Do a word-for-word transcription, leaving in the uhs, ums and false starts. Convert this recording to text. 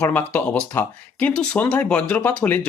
ঘর্মাক্ত অবস্থা। কিন্তু সন্ধ্যায় বজ্রপাত হলে।